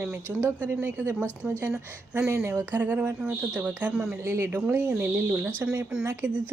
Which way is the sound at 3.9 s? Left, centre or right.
Centre.